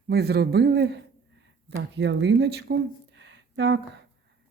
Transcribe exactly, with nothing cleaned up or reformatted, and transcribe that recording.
Ми зробили так, ялиночку. Так.